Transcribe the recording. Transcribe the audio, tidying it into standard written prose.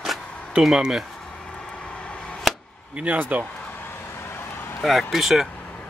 Tu mamy gniazdo, tak jak pisze.